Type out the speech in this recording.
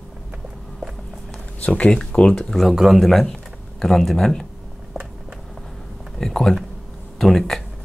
It's okay, called grand mal. Grand mal equal tonic.